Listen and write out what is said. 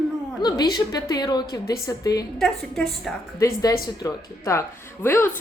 Ну, більше 5 років, 10. Десь так. Десь 10 років. Так. Ви.